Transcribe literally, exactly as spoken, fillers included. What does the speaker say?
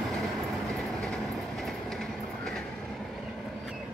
(no speech)